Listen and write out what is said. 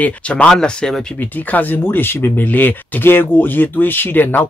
ဂျမာလက်ဆဲပဲဖြစ်ဖြစ် ဒီခံစစ်မှုတွေရှိပေမဲ့လေ တကယ်ကိုအရေးသွေးရှိတဲ့နောက်